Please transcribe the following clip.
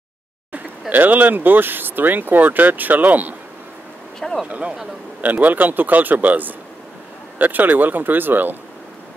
Erlenbusch String Quartet, Shalom. Shalom. Shalom. And welcome to Culture Buzz. Actually, welcome to Israel.